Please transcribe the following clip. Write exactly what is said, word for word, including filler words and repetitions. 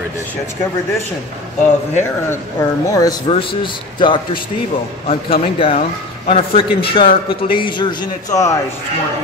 Edition. Sketch cover edition of Heron or Morris versus Doctor Stevo. I'm coming down on a freaking shark with lasers in its eyes. It's more.